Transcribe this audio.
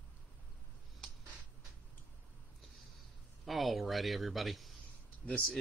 Alrighty, everybody. This